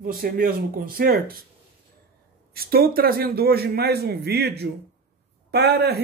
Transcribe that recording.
Você Mesmo Consertos. Estou trazendo hoje mais um vídeo para